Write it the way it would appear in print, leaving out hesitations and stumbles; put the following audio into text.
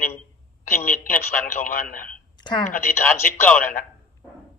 นิมิตในฝันเข้ามานะ ค่ะ อธิษฐาน19นั่นนะ